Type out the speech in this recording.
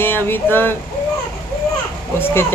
अभी तक। उसके।